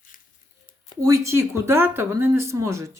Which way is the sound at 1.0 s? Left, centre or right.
Centre.